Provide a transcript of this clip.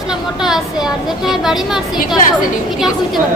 মোটা আছে, আর যেটা বাড়ি মারছে এটা হইতে পারে।